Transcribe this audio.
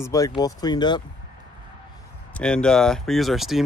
Bike both cleaned up, and we use our steam.